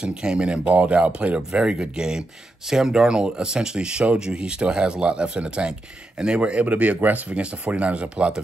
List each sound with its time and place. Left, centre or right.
0.0 s speech: centre
6.6 s speech: right